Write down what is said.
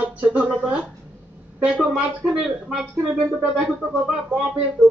আচ্ছা, ধন্যবাদ। দেখো মাঝখানের বিন্দুটা দেখো তো বাবা, ম বিন্দু।